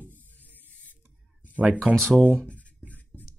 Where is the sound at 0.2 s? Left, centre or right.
Left.